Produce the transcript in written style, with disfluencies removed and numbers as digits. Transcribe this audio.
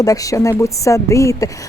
Що-небудь садити.